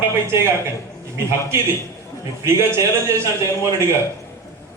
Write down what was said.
పై చేయగాకండి, మీ హక్కు ఇది. మీరు ఫ్రీగా చేయాలని చేసినారు జగన్మోహన్ రెడ్డి గారు.